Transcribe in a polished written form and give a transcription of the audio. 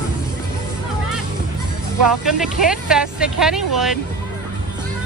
Welcome to KidFest at Kennywood.